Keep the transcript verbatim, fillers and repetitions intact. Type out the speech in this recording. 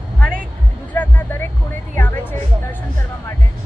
અનેક ગુજરાતના દરેક ખૂણેથી આવે છે દર્શન કરવા માટે.